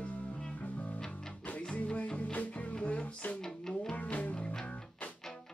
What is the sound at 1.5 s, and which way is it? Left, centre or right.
Music, left.